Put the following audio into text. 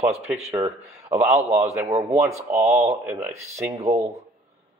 Plus picture of outlaws that were once all in a single